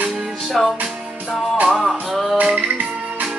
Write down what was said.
Sông no ấm.